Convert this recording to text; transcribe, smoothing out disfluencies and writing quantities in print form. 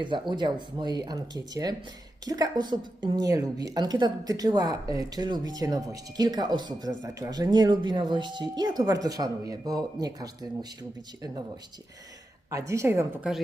Za udział w mojej ankiecie. Kilka osób nie lubi. Ankieta dotyczyła, czy lubicie nowości. Kilka osób zaznaczyła, że nie lubi nowości i ja to bardzo szanuję, bo nie każdy musi lubić nowości. A dzisiaj Wam pokażę,